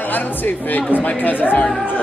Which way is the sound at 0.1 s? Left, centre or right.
Left.